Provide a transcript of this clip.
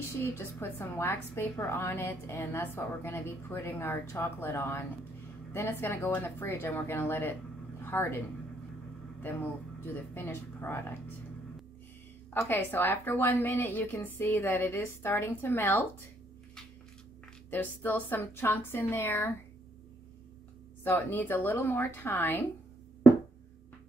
Sheet, just put some wax paper on it, and that's what we're going to be putting our chocolate on. Then it's going to go in the fridge and we're going to let it harden. Then we'll do the finished product. Okay, so after 1 minute, you can see that it is starting to melt. There's still some chunks in there, so it needs a little more time.